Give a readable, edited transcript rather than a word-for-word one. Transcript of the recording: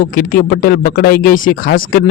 કીર્તિ પટેલ પકડાઈ ગઈ છે. ખાસ કરીને.